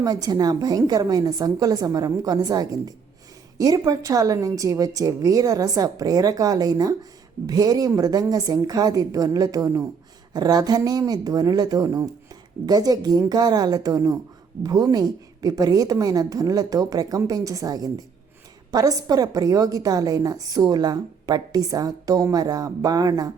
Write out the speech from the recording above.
మధ్యన భయంకరమైన సంకుల సమరం కొనసాగింది. ఇరుపక్షాల నుంచి వచ్చే వీరరస ప్రేరకాలైన భేరీ మృదంగ శంఖాది ధ్వనులతోనూ, రథనేమి ధ్వనులతోనూ, గజ గీంకారాలతోనూ భూమి విపరీతమైన ధ్వనులతో ప్రకంపించసాగింది. పరస్పర ప్రయోగితాలైన శూల, పట్టిస, తోమర, బాణ,